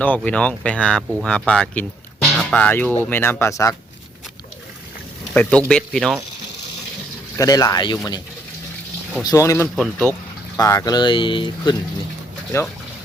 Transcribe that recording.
ອອກພີ່น้อง ไปหาปูหาปลากิน หาปลาอยู่แม่น้ำป่าสัก ไปตกเบ็ดพี่น้อง ก็ได้หลายอยู่มื้อนี้ โอ้ ช่วงนี้มันฝนตก ปลาก็เลยขึ้นนี่พี่น้อง